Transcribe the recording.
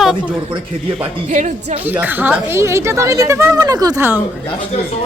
জোর করে খেদিয়ে পাঠিয়ে। ফেরত যাও। এইটা তো আমি দিতে পারবো না কোথাও।